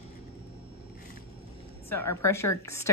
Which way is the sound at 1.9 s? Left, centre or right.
Centre.